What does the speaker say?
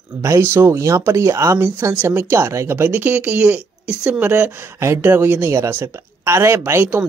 भाई सो यहाँ पर ये आम इंसान से हमें क्या हराएगा भाई। देखिए कि ये इससे मेरे हाइड्रा को ये नहीं हरा सकता। अरे भाई तुम